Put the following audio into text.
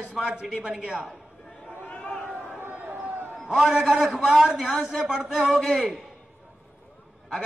Smart city बन गया। और अगर अखबार ध्यान से पढ़ते होगे, अगर।